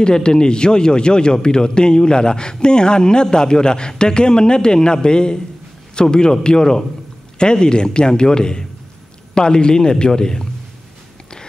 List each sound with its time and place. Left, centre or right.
0.0 s a man's voice: left